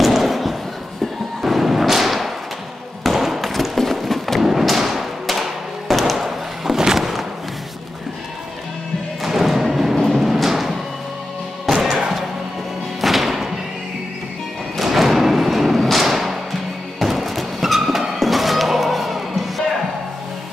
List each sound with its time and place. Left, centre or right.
0.0 s a sound: centre
1.4 s thump: centre
3.0 s basketball bounce: centre
3.7 s a sound: centre
4.4 s thump: centre
5.3 s a sound: centre
6.6 s a sound: centre
7.0 s music: centre
9.3 s music: centre
11.7 s music: centre
13.0 s music: centre
14.8 s thump: centre
17.0 s music: centre